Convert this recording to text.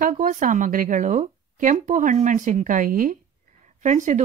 ಬೇಕಾಗುವ ಸಾಮಗ್ರಿಗಳು: ಕೆಂಪು ಹಣ್ಮೆಣಸಿನ್ಕಾಯಿ. ಫ್ರೆಂಡ್ಸ್, ಇದು.